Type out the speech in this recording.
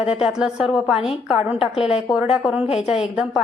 त्यातलं सर्व पाणी काढून टाकलेलं आहे. कोरड्या करून घ्यायच्या एकदम.